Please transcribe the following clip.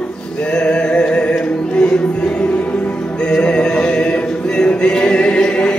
Dem.